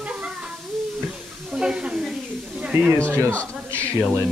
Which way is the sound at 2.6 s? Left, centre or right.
Right.